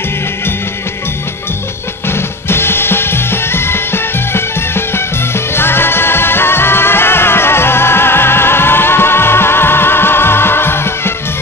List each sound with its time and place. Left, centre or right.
2.5 s music: left